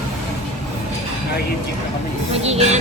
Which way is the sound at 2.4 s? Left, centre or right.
Right.